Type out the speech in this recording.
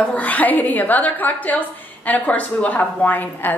A variety of other cocktails, and of course we will have wine as